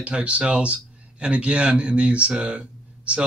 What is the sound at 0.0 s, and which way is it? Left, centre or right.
Speech, right.